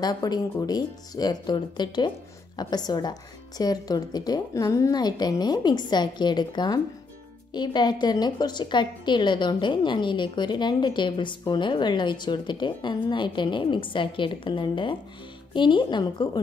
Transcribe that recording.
സോഡാപ്പൊടിയും കൂടി ചേർത്ത് കൊടുത്തിട്ട് അപ്പസോഡ ചേർത്ത് കൊടുത്തിട്ട് നന്നായിട്ട് തന്നെ മിക്സാക്കി എടുക്കാം. ഈ ബാറ്ററിന് കുറച്ച് കട്ടിയുള്ളതുകൊണ്ട് ഞാൻ ഇതിലേക്ക് ഒരു 2 ടേബിൾ സ്പൂണ് വെള്ളം ഒഴിച്ച് കൊടുത്തിട്ട് നന്നായിട്ട് തന്നെ മിക്സാക്കി എടുക്കുന്നുണ്ട്. ഇനി നമുക്ക്